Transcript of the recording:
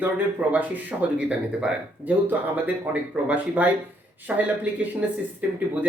ধরনের প্রবাসী সহযোগিতা নিতে পারেন। যেহেতু আমাদের অনেক প্রবাসী ভাই সাহেল অ্যাপ্লিকেশনের সিস্টেমটি বুঝে।